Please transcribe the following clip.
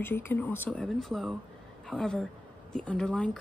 Energy can also ebb and flow. However, the underlying